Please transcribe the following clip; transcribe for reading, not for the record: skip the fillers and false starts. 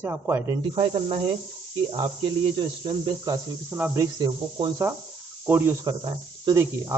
आपको आइडेंटिफाई करना है कि आपके लिए जो strength based classification of risk है वो कौन सा कोड यूज़ करता है। तो देखिए।